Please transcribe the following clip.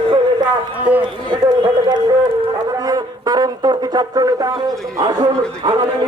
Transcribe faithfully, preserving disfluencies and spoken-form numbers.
নেতা সৃজন ভট্টাচার্য, আমরা তরুণ তুর্কি ছাত্র নেতা, আসুন আগামী।